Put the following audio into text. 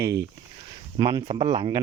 มันสำปะหลังกัน